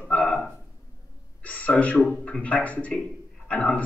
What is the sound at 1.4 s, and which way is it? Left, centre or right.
A man's voice, left.